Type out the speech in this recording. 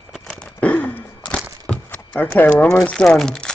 Okay, we're almost done.